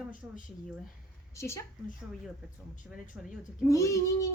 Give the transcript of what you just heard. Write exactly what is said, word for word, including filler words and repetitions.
Що ви ще їли? Ще ще? Ну, що ви їли при цьому? Чи ви нічого не їли, тільки пили? Ні, ні, ні.